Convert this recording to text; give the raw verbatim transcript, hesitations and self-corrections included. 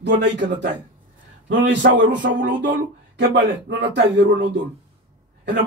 Dua na ika na tai. Nona isau e rusa mulo dolu, kembale nona tai de rua dolu. Ena.